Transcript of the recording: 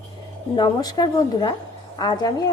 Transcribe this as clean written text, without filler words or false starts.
নমস্কার বন্ধুরা, আজ আমি